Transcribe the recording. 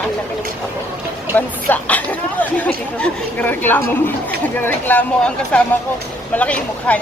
Bansa. Nagreklamo ang kasama ko. Malaki yung mukha.